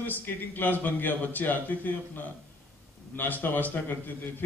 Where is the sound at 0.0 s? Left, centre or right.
Left.